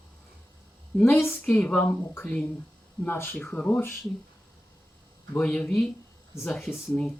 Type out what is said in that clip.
Низький вам уклін, наші хороші бойові захисниці.